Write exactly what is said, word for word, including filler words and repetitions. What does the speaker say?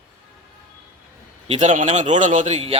ಈ ಥರ ಮನೆ ಮನೆ ರೋಡಲ್ಲಿ ಹೋದ್ರೆ.